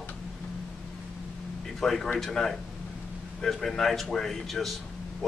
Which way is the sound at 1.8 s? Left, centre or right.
Centre.